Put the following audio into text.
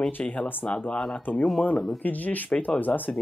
Aí relacionado à anatomia humana, no que diz respeito aos acidentes.